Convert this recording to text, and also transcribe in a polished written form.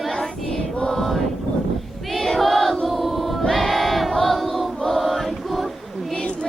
Ластівоньку, ти голубе, голубоньку, візьми.